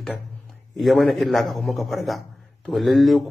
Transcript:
Ya mana illa kafin muka farga. To lalle.